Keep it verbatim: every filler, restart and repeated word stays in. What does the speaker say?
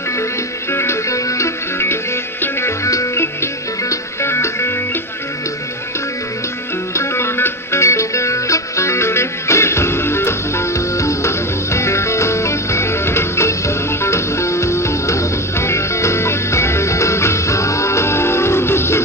(no speech)